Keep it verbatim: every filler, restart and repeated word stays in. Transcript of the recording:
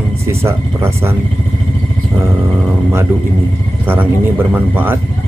Sisa perasan eh, madu ini. Karang ini bermanfaat.